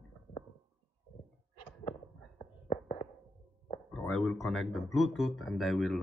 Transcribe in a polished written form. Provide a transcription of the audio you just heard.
So I will connect the Bluetooth and I will